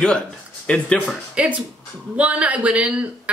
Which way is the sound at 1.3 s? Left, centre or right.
Centre.